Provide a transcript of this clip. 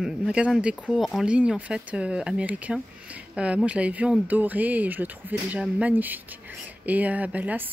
Magasin de déco en ligne en fait américain. Moi je l'avais vu en doré et je le trouvais déjà magnifique. Et là.